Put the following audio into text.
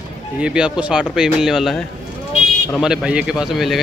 ये भी आपको 60 रुपये ही मिलने वाला है और हमारे भैया के पास मिलेगा।